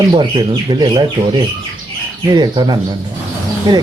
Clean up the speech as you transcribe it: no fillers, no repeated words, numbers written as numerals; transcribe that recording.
มันบ่เป็นเลขหลายตัวเด้ มีเลขเท่านั้นมันมีเลข